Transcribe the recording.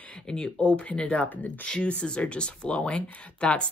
And you open it up and the juices are just flowing. That's